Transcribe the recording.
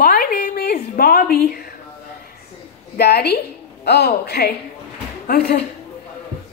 My name is Bobby. Daddy? Oh, okay. Okay.